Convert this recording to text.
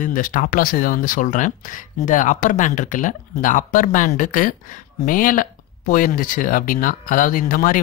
இந்த stop loss இதை வந்து சொல்கிறேன். இந்த அப்பர் பேண்ட் இருக்குல்ல, இந்த அப்பர் பேண்டுக்கு மேலே போயிருந்துச்சு அப்படின்னா, அதாவது இந்த மாதிரி.